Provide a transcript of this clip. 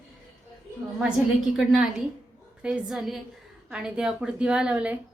माझ्या लेकीकडनं आली, फ्रेश झाली आणि देवापुढे दिवा लावलाय.